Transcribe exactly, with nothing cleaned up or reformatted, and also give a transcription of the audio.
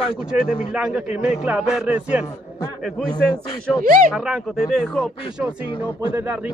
Escuché de milanga que me clavé recién. Es muy sencillo, arranco, te dejo pillo. Si no puedes la rima.